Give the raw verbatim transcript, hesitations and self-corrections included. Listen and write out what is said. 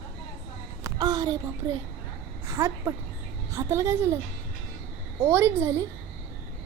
अरे बापरे, हात पण, हाताला काय झालं? ओव्हर झाली.